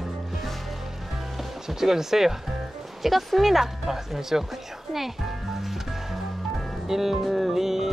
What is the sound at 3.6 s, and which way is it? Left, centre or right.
Speech, centre.